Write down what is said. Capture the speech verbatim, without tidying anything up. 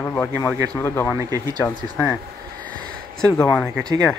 बाकी मार्केट्स में तो गंवाने के ही चांसेस हैं, सिर्फ गंवाने के, ठीक है।